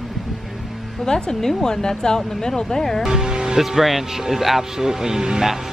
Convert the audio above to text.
Well, that's a new one that's out in the middle there. This branch is absolutely massive.